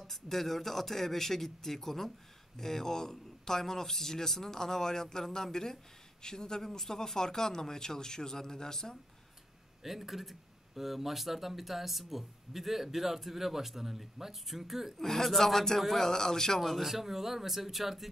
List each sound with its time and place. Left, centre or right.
0.0 s a man's voice: centre
9.8 s speech: centre
15.0 s a man's voice: centre
16.1 s a man's voice: centre
16.5 s a man's voice: centre
16.8 s speech: centre